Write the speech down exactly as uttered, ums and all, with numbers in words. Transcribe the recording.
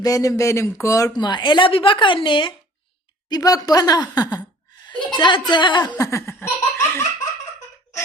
Benim benim korkma. Ela bir bak anneye. Bir bak bana. Tata.